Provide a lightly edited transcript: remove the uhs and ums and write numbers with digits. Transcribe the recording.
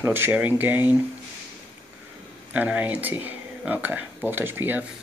Load sharing gain and INT. Okay, voltage PF.